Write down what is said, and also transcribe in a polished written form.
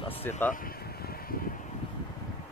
الأصدقاء.